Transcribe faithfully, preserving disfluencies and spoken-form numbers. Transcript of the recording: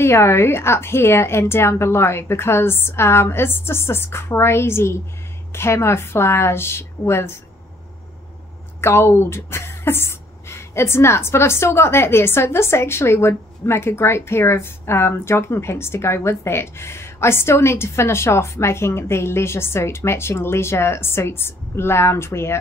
Video up here and down below, because um, it's just this crazy camouflage with gold. it's, it's nuts, but I've still got that there. So this actually would make a great pair of um, jogging pants to go with that. I still need to finish off making the leisure suit, matching leisure suits loungewear.